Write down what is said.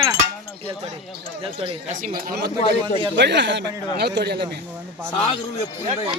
சாகரம் எப்படி?